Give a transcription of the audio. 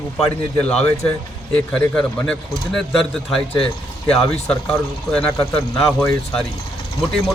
ઉપાડીને જે લાવે છે એ ખરેખર મને ખુદને દર્દ થાય છે કે આવી સરકાર તો એના કરતાં ના હોય એ સારી. મોટી મોટી.